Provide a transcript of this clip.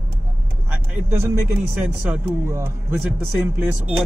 It doesn't make any sense to visit the same place over.